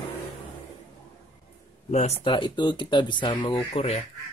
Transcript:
Nah, setelah itu kita bisa mengukur ya.